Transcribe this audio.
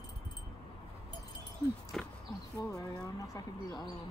I'm full already. I don't know if I can do the other one.